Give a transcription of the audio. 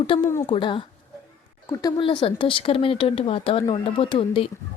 కుటుంబంలో సంతోషకరమైనటువంటి వాతావరణం ఉండబోతుంది.